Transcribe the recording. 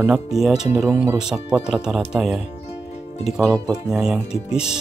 Dia cenderung merusak pot rata-rata ya. Jadi kalau potnya yang tipis